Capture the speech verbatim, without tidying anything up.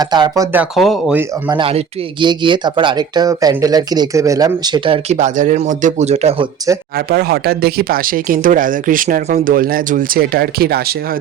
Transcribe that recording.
আর তারপর দেখো ওই মানে আরেকটু এগিয়ে গিয়ে তারপর আরেকটা প্যান্ডেল আর কি দেখতে পেলাম, সেটা আর কি বাজারের মধ্যে পুজোটা হচ্ছে। তারপর হঠাৎ দেখি পাশেই কিন্তু রাধাকৃষ্ণ এরকম দোলনায় ঝুলছে, এটা আর কি রাসে।